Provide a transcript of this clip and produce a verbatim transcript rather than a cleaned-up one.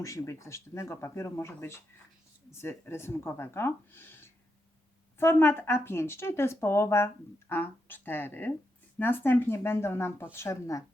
Musi być ze sztywnego papieru, może być z rysunkowego. Format A pięć, czyli to jest połowa A cztery. Następnie będą nam potrzebne